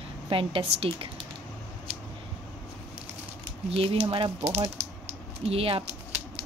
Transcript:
Fantastic, ये भी हमारा बहुत, ये आप।